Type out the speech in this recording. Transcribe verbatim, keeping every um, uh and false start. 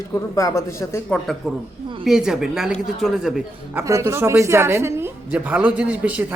করুন বা আমাদের সাথে কন্ট্যাক্ট করুন, পেয়ে যাবেন, নাহলে কিন্তু চলে যাবে। আপনারা তো সবাই এগুলো বেশি জানেন আসেনি। যে ভালো জিনিস বেশি।